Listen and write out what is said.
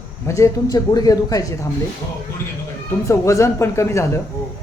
म्हणजे तुमचे गुडघे दुखायचे थांबले? हो, गुडघे दुखायचे. तुमचं वजन पण कमी झालं? हो.